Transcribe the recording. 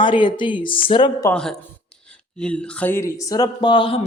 காரியத்தை சிறப்பாக, லில் ஹைரி சிறப்பாக.